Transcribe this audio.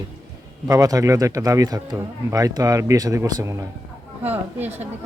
বাবা থাকলে তো একটা দাবি থাকতো, ভাই তো আর বিয়ে শাদী করছে মনে হয়। হ্যাঁ, বিয়ে শাদী।